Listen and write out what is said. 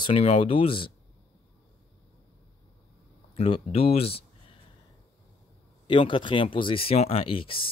Ce numéro 12, le 12. Et en quatrième position, un X.